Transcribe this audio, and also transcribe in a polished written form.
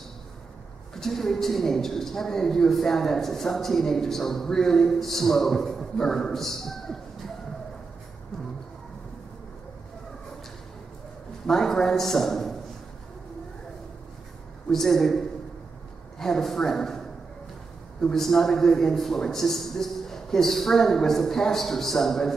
Particularly teenagers. How many of you have found out that some teenagers are really slow learners? My grandson had a friend who was not a good influence. His friend was a pastor's son, but